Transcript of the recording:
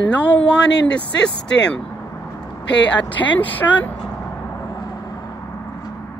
No one in the system pay attention.